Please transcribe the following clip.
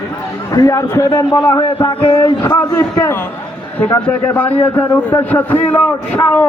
CR7 বলা হয়ে থাকে এই সজীবকে। সেখান থেকে বাড়িয়েছেন, উদ্দেশ্য ছিল শাহ।